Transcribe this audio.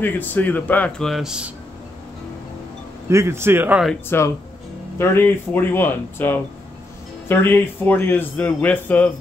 You can see the back glass. You can see it. All right, so 3841. So 3840 is the width of